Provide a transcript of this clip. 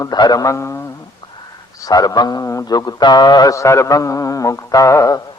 دھرمں سربں جگتا سربں مکتا۔